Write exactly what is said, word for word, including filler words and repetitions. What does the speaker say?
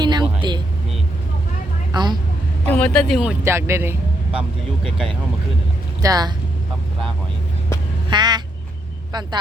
น้ำติ มี เอ้าจังว่าแต่สิหูจักเด้นี่ ปั๊มที่อยู่ไกลๆเฮามาขึ้นนั่นล่ะ จ้า ปั๊มตราหอย ฮะ ปั๊มตา